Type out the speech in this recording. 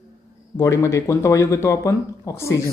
बॉडीमध्ये कोणता वायू घेतो आपण? ऑक्सिजन.